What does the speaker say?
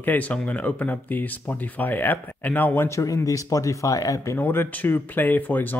Okay, so I'm going to open up the Spotify app. And now once you're in the Spotify app, in order to play, for example,